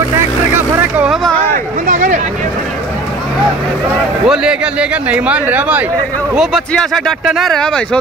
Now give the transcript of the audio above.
Tractor का फर्क हो भाई, वो ले गया, ले गया, नहीं मान रहा भाई, वो बचिया सा डट ना रहा भाई।